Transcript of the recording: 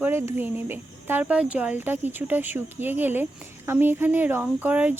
করে ধুয়ে নেবে। তারপর জলটা কিছুটা শুকিয়ে গেলে আমি এখানে রং করার।